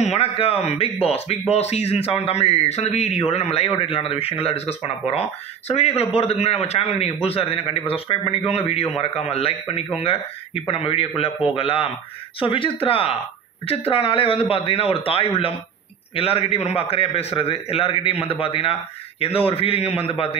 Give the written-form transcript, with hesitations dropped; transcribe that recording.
வணக்கம். Bigg Boss season 7 Tamil. So இந்த வீடியோவில் நம்ம லைவ் அப்டேட்டில் நடந்த விஷயங்களை டிஸ்கஸ் பண்ண போகிறோம். ஸோ வீடியோக்குள்ளே போகிறதுக்கு முன்னாடி நம்ம சேனலுக்கு நீங்கள் புதுசாக இருந்தீங்கன்னா கண்டிப்பாக சப்ஸ்கிரைப் பண்ணிக்கோங்க, வீடியோ மறக்காமல் லைக் பண்ணிக்கோங்க. இப்போ நம்ம வீடியோக்குள்ளே போகலாம். ஸோ விசித்ரானாலே வந்து பார்த்தீங்கன்னா ஒரு தாய் உள்ளம், எல்லாருக்கிட்டையும் ரொம்ப அக்கறையாக பேசுகிறது, எல்லாருக்கிட்டையும் வந்து பார்த்தீங்கன்னா எந்த ஒரு ஃபீலிங்கும் வந்து பார்த்தீங்கன்னா.